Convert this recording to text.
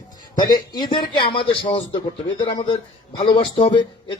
তাহলে এদেরকে আমাদের সহযোগিতা করতে হবে, এদের আমাদের ভালোবাসতে হবে।